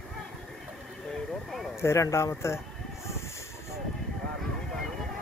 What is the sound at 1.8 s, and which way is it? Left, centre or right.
Speech, left.